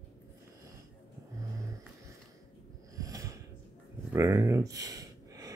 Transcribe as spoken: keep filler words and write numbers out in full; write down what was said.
Variants.